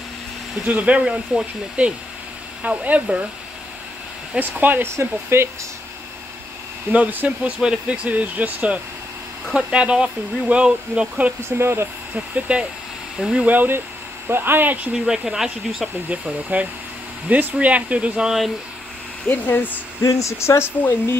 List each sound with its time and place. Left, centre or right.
0.7 s speech: centre
4.3 s speech: right
4.9 s speech: right
6.9 s speech: right
9.5 s speech: centre
11.4 s speech: right
12.4 s speech: centre
13.5 s speech: right
15.0 s speech: centre
16.1 s speech: right
19.2 s speech: left
20.0 s speech: left